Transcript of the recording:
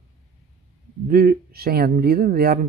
Dy shenjat mblidhen dhe japin.